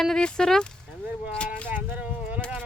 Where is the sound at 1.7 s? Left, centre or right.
Right.